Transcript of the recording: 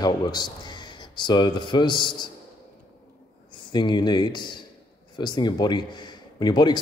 How it works. So the first thing you need, first thing your body, when your body